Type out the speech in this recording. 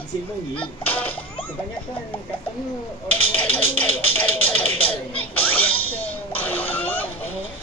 Kebanyakan customer orang Melayu atau bangsa lain? Biasa Melayu lah.